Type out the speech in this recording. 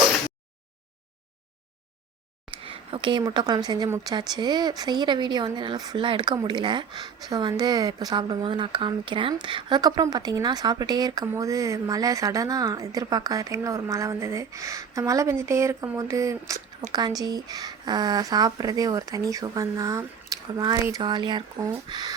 Okay, முட்டை குழம்பு செஞ்சு முடிச்சாச்சு. செய்கிற வீடியோ வந்து என்னால் ஃபுல்லாக எடுக்க முடியல. ஸோ வந்து இப்போ சாப்பிடும்போது நான் காமிக்கிறேன். அதுக்கப்புறம் பார்த்தீங்கன்னா சாப்பிட்டுட்டே இருக்கும் போது மழை சடனாக எதிர்பார்க்காத டைமில் ஒரு மழை வந்தது. அந்த மழை பெஞ்சிட்டே இருக்கும் போது உக்காஞ்சி சாப்பிட்றதே ஒரு தனி சுகம்தான். ஒரு மாதிரி ஜாலியாக இருக்கும்.